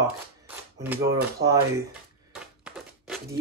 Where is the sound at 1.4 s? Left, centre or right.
Right.